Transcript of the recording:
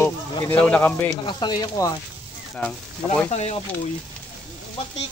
Kinilaw na kambing. Lakas ng iyo ko ah. Ng apoy. Lakas ng iyong apoy.